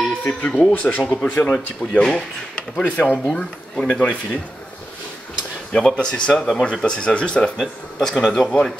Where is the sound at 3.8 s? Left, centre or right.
Left.